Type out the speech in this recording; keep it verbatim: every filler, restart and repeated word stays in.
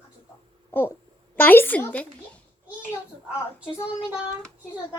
갇혔다. 어, 나이스인데? 이 녀석. 아, 죄송합니다. 실수다.